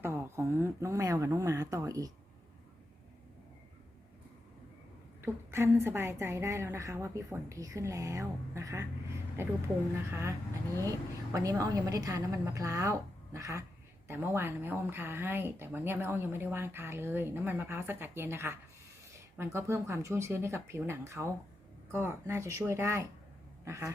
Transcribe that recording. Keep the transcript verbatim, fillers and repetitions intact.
ต่อของน้องแมวกับน้องหมาต่ออีก ทุกท่านสบายใจได้แล้วนะคะ ว่าพี่ฝนดีขึ้นแล้วนะคะและดูพุงนะคะ อันนี้วันนี้แม่อ้อมยังไม่ได้ทานน้ำมันมะพร้าวนะคะ แต่เมื่อวานแม่อ้อมทาให้ แต่วันนี้แม่อ้อมยังไม่ได้ว่างทาเลย น้ำมันมะพร้าวสกัดเย็นนะคะ มันก็เพิ่มความชุ่มชื้นให้กับผิวหนังเขาก็น่าจะช่วยได้ นะคะ